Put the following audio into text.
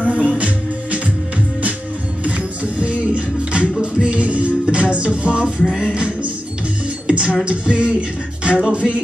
Used to be, we would be the best of all friends. It turned to be L-O-V.